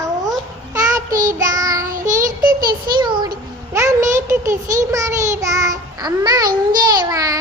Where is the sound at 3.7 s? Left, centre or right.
Centre.